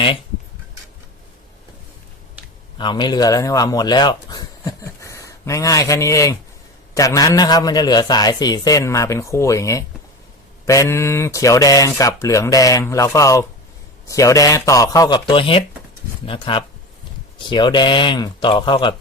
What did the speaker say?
เอาไม่เหลือแล้วนี่ว่าหมดแล้ว ง่ายๆแค่นี้เอง จากนั้นนะครับมันจะเหลือสายสี่เส้นมาเป็นคู่อย่างนี้ เป็นเขียวแดงกับเหลืองแดง เราก็เอาเขียวแดงต่อเข้ากับตัว H นะครับ เขียวแดงต่อเข้ากับ